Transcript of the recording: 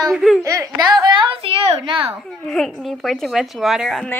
That was you. No. You poured too much water on there.